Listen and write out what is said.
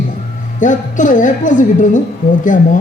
എത്ര A+ കിട്ടുമെന്ന് നോക്കിയാൽ.